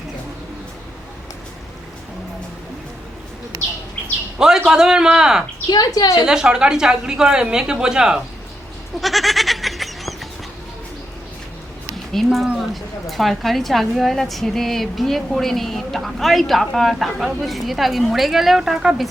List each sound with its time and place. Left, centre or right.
4.4 s a woman's voice: centre
5.6 s a woman's voice: left
6.1 s a woman's voice: centre
9.0 s goat: centre
12.1 s a woman's voice: centre